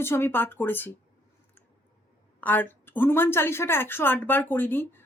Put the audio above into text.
কিছু আমি পাঠ করেছি। আর হনুমান চালিসাটা 108 বার করিনি।